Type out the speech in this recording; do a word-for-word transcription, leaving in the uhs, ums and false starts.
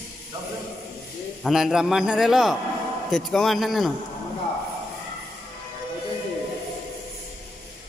నన్ను రమ్మంటున్నారు, ఇలా తెచ్చుకోమంటున్నాను నేను.